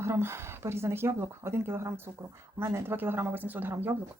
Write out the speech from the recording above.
Грам порізаних яблук, 1 кг цукру. У мене 2 кг 800 грам яблук.